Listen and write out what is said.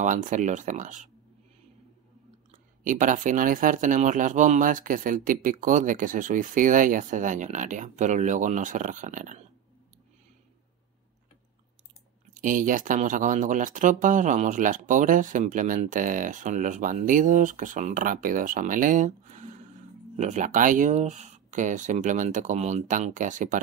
Avancen los demás. Y para finalizar tenemos las bombas, que es el típico de que se suicida y hace daño en área, pero luego no se regeneran. Y ya estamos acabando con las tropas, vamos las pobres, simplemente son los bandidos, que son rápidos a melee, los lacayos, que es simplemente como un tanque así para